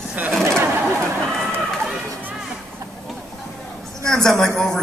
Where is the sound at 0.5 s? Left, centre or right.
Right.